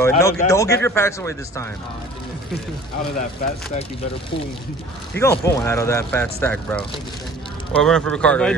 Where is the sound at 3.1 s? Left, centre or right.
Left.